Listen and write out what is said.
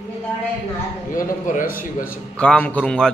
यो number है 80 82। काम करूंगा।